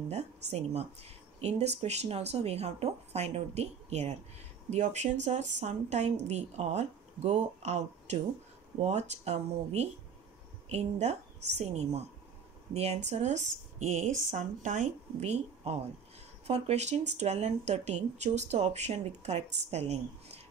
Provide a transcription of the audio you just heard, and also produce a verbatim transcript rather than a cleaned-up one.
The cinema. In this question also we have to find out the error. The options are sometime we all go out to watch a movie in the cinema. The answer is A, sometime we all. For questions twelve and thirteen, choose the option with correct spelling.